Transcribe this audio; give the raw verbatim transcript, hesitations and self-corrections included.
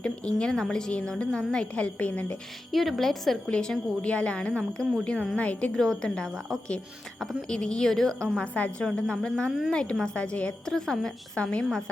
ഇങ്ങനെ നമ്മൾ ചെയ്യുന്നതുകൊണ്ട് നന്നായിട്ട് ഹെൽപ്പ് ചെയ്യുന്നുണ്ട്. ഈ ഒരു ബ്ലഡ് സർക്കുലേഷൻ കൂടിയാലാണ് നമുക്ക് മുടി നന്നായിട്ട് ഗ്രോത്ത് ഉണ്ടാവുക. ഓക്കെ, അപ്പം ഇത് ഈ ഒരു മസാജ് കൊണ്ട് നമ്മൾ നന്നായിട്ട് മസാജ് ചെയ്യുക. എത്ര സമയം സമയം മസാജ്.